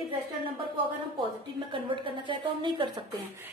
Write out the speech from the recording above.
Rational number को अगर हम पॉजिटिव में कन्वर्ट करना चाहें तो हम नहीं कर सकते हैं।